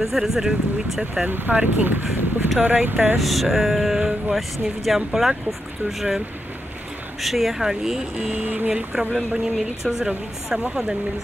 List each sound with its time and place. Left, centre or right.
0.0 s speech: centre
1.5 s speech: right
3.2 s speech: centre
7.2 s speech: centre
8.3 s speech: right
9.1 s speech: centre